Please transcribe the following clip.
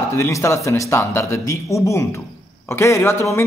Dell'installazione standard di Ubuntu. Ok, è arrivato il momento.